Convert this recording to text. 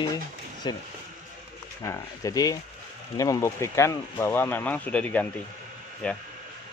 Sini. Nah, jadi ini membuktikan bahwa memang sudah diganti ya.